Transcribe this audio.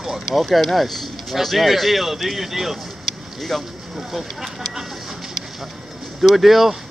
Okay, nice. Nice, Do your deal. Do your deal. Here you go. Cool, cool. Do a deal.